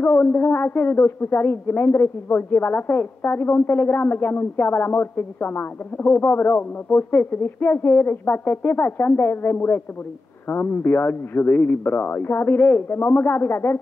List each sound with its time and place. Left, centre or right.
0.0 s speech: left